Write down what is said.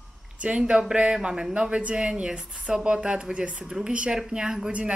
Dzień dobry, mamy nowy dzień, jest sobota, 22 sierpnia, godzina